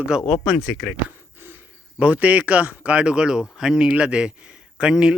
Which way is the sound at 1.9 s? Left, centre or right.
Right.